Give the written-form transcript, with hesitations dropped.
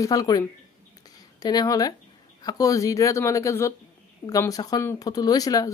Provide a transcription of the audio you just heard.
সিফাল কৰিম। তেনেহ'লে আকৌ যিদৰে তোমালোকে য'ত গামোচাখন ফটো লৈছিলা।